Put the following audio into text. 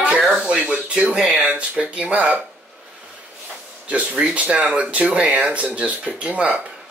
Carefully with two hands, pick him up. Just reach down with two hands and just pick him up.